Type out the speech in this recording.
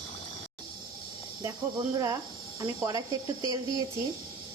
দেখো বন্ধুরা, আমি কড়াইতে একটু তেল দিয়েছি।